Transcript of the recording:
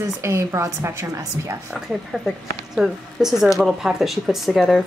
This is a broad spectrum SPF. Okay, perfect. So this is our little pack that she puts together.